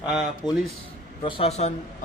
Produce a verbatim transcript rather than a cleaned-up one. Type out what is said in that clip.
આ પોલીસ પ્રશાસન.